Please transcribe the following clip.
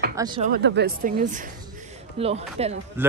अच्छा, the best thing is, low, tell.